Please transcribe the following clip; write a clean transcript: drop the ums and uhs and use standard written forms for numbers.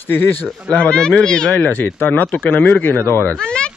Siis lähevad need mürgid välja siit, ta on natukene mürgine toorelt.